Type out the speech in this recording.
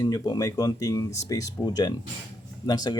Nyo po, may konting space po dyan. Nang sa